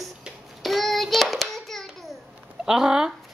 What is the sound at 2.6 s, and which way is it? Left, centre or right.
Speech, centre.